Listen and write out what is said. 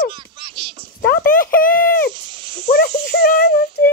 Stop it! What is wrong with you?